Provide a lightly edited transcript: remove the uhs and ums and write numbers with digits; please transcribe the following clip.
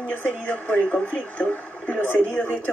Niños heridos por el conflicto. Los heridos de este